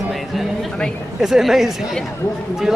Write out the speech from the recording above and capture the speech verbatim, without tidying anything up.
Amazing. Amazing. Is it amazing? Yeah. Do you